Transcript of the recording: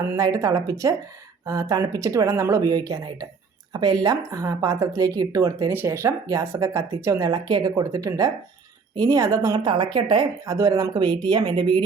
നന്നായിട്ട് തിളപ്പിച്ച് തണുപ്പിച്ചിട്ട് വേണം നമ്മൾ ഉപയോഗിക്കാനായിട്ട്. അപ്പോൾ എല്ലാം പാത്രത്തിലേക്ക് ഇട്ട് കൊടുത്തതിന് ശേഷം ഗ്യാസൊക്കെ കത്തിച്ച് ഒന്ന് ഇളക്കിയൊക്കെ കൊടുത്തിട്ടുണ്ട്. ഇനി അത് നിങ്ങൾ തിളയ്ക്കട്ടെ, അതുവരെ നമുക്ക് വെയിറ്റ് ചെയ്യാം. എന്റെ വീഡിയോ.